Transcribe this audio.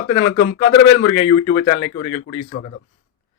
ഭക്തജനങ്ങൾക്കും Kathirvel Murugan YouTube ചാനലിലേക്ക് ഒരിക്കൽ കൂടി സ്വാഗതം.